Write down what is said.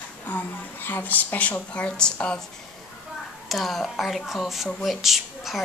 Have special parts of the article for which part.